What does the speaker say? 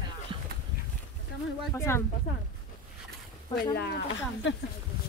Pasamos igual que él, pasamos. Pasamos. Pasamos.